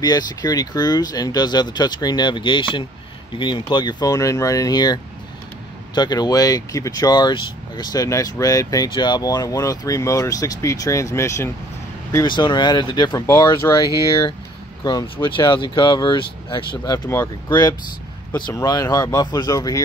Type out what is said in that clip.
ABS security cruise, and it does have the touchscreen navigation. You can even plug your phone in right in here. Tuck it away, keep it charged. Like I said, nice red paint job on it. 103 motor, 6-speed transmission. Previous owner added the different bars right here. Chrome switch housing covers, actually aftermarket grips. Put some Reinhardt mufflers over here.